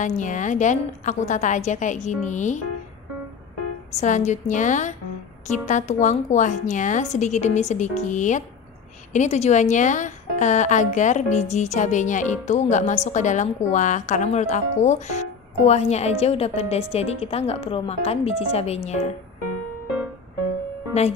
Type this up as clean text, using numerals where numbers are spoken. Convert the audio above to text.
Dan aku tata aja kayak gini. Selanjutnya kita tuang kuahnya sedikit demi sedikit. Ini tujuannya agar biji cabenya itu nggak masuk ke dalam kuah, karena menurut aku kuahnya aja udah pedas, jadi kita nggak perlu makan biji cabenya. Nah,